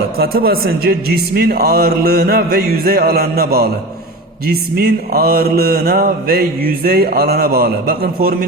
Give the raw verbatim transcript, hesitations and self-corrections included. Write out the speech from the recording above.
Katı basıncı cismin ağırlığına ve yüzey alanına bağlı. Cismin ağırlığına ve yüzey alana bağlı. Bakın formül.